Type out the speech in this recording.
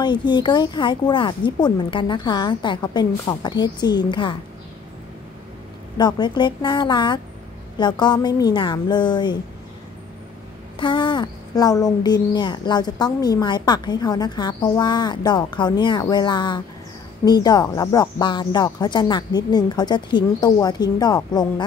อีกทีก็คล้ายๆกุหลาบญี่ปุ่นเหมือนกันนะคะ แต่เขาเป็นของประเทศจีนค่ะ ดอกเล็กๆน่ารัก แล้วก็ไม่มีหนามเลย ถ้าเราลงดินเนี่ย เราจะต้องมีไม้ปักให้เขานะคะ เพราะว่าดอกเขาเนี่ยเวลามีดอกแล้วดอกบาน ดอกเขาจะหนักนิดนึง เขาจะทิ้งตัวทิ้งดอกลงนะ